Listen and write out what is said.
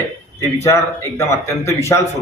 ते विचार एकदम अत्यंत विशाल स्वरूप.